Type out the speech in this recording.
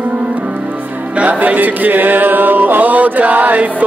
Nothing to kill or die for.